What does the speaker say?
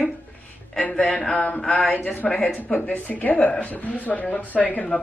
And then I just went ahead to put this together. So this is what it looks like in the